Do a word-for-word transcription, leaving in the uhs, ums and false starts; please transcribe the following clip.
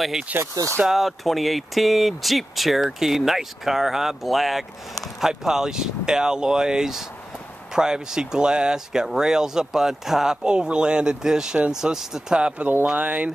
Hey, check this out, twenty eighteen Jeep Cherokee, nice car, huh? Black, high polish alloys, privacy glass, got rails up on top, Overland edition, so it's the top of the line.